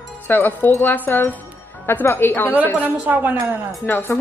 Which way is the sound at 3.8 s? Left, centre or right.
Left.